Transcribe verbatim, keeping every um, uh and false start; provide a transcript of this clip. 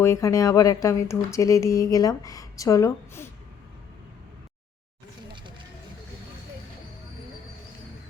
এখানে আবার একটা আমি ধূপ জেলে দিয়ে গেলাম। চলো।